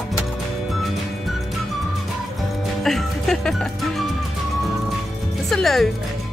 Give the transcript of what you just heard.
Dat is leuk.